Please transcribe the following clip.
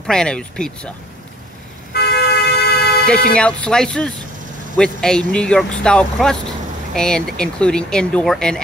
Soprano's Pizza. Dishing out slices with a New York style crust and including indoor and